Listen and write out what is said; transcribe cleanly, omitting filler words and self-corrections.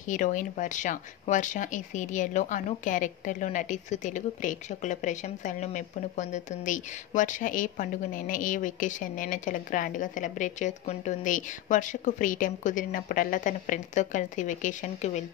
Heroine వర్ష. వర్ష ఈ సీరియల్లో అను క్యారెక్టర్లో నటిస్తూ తెలుగు ప్రేక్షకుల ప్రశంసలను మెప్పును పొందుతుంది. వర్ష ఏ పండుగనైనా ఏ వెకేషన్ అయినా చాలా గ్రాండ్గా సెలబ్రేట్ చేసుకుంటుంది. వర్షకు ఫ్రీ టైం కుదిరినప్పుడల్లా తన ఫ్రెండ్స్తో కలిసి వెకేషన్కి వెళ్తూ.